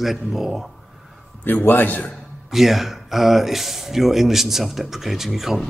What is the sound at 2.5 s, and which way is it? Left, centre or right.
Speech, centre.